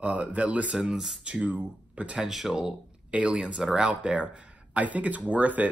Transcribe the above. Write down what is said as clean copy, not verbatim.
that listens to potential aliens that are out there. I think it's worth it.